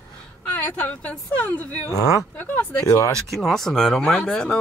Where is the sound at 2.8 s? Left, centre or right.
Left.